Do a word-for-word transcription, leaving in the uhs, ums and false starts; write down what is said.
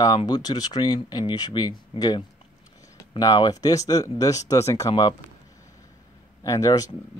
Um, boot to the screen, and you should be good. Now, if this this doesn't come up, and there's